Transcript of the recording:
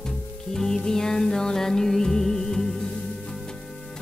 Qui vient dans la nuit.